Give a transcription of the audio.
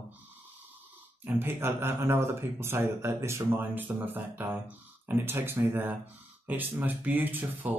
And I know other people say that this reminds them of that day, and it takes me there. It's the most beautiful.